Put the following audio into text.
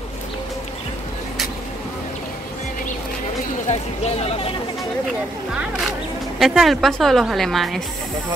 Este es el paso de los alemanes.